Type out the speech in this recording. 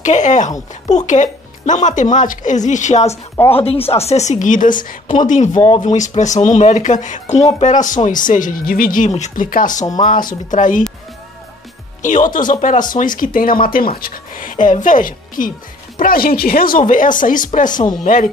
Que erram? Porque na matemática existem as ordens a ser seguidas quando envolve uma expressão numérica com operações, seja de dividir, multiplicar, somar, subtrair e outras operações que tem na matemática. Veja que para a gente resolver essa expressão numérica,